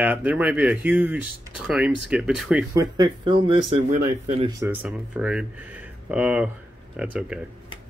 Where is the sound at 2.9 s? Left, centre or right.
Centre.